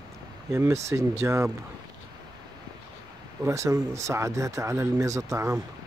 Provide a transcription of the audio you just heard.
يم السنجاب، ورأسا صعدت على الميز الطعام.